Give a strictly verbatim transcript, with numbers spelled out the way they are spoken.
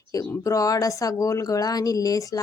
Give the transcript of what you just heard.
Broad असा गोल गळा आणि लेस.